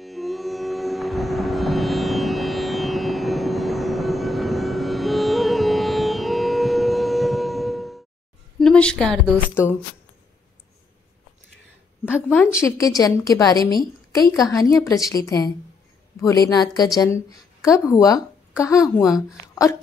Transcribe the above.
नमस्कार दोस्तों, भगवान शिव के जन्म के बारे में कई कहानियां प्रचलित हैं। भोलेनाथ का जन्म कब हुआ, कहाँ हुआ और